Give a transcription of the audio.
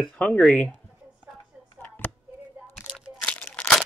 Hungry.